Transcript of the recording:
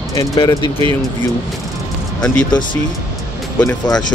And meron din kayong view. Andito si Bonifacio.